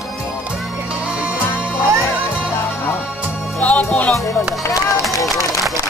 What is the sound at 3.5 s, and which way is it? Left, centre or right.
Music, left.